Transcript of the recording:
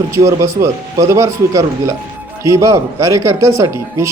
खुर्चीवर बसवत पदभार स्वीकारून दिला. ही बाब कार्यकर्त्यांसाठी.